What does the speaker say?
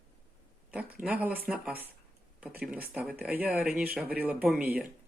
Так, наголос на ас потрібно ставити. А я раніше говорила бомія.